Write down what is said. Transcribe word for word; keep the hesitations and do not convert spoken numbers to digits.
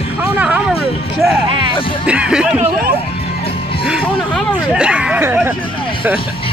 Konohamaru. Chad. Konohamaru. What's your name?